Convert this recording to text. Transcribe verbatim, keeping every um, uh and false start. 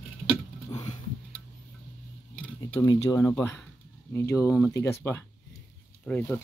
Ito medyo ano pa, medyo matigas pa. Pero ito.